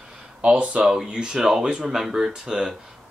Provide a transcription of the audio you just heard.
Also, you should always remember to